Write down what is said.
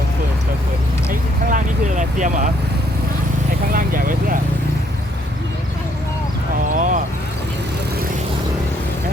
เปิดเปิดเปิดไอ้ข้างล่างนี่คืออะไรเตรียมเหรอ ไอ้ข้างล่างใหญ่ไว้เพื่อ อ๋อ